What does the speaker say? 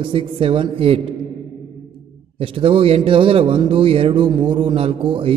6 7 8. ಎಷ್ಟಿದಾವು? 8 ಹೌದಲ್ಲ? 1 2 3 4 5.